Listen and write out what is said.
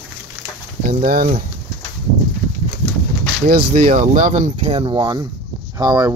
And then here's the 11 pin one, how I